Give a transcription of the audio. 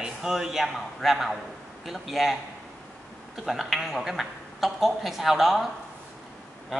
Hơi ra màu cái lớp da, tức là nó ăn vào cái mặt top coat hay sao đó.